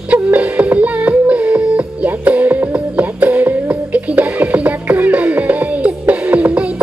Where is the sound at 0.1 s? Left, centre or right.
Right.